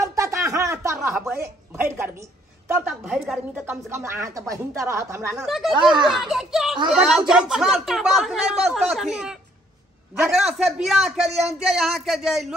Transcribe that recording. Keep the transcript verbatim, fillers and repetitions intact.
तब तक अहाँ एतऽ रहबै भरि गर्मी, तब तक भरि गर्मी तऽ कम से कम अहाँके बहिन तऽ रहत हमरा ना। तू बात नहीं बजतथिन, जकरा से बियाह केलियै जे यहाँ के जे।